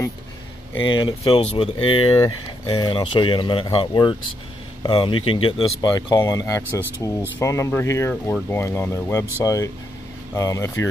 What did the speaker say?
And it fills with air, and I'll show you in a minute how it works. You can get this by calling Access Tools phone number here or going on their website. If you're